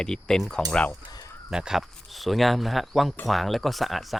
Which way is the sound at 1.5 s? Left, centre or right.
Centre.